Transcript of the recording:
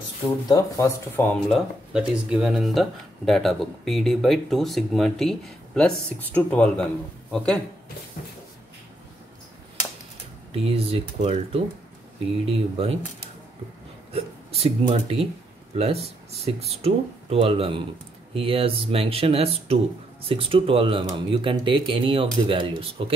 Substitute the first formula that is given in the data book, PD by 2 sigma t plus 6 to 12 mm. Okay, T is equal to PD by 2 sigma t plus 6 to 12 mm. He has mentioned as 2, 6 to 12 mm. You can take any of the values. Okay.